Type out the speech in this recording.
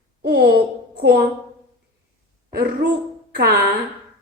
Око, рука.